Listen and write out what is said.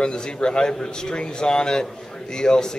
Run the Zebra Hybrid strings on it, the LC.